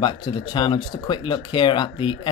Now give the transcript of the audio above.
Back to the channel. Just a quick look here at the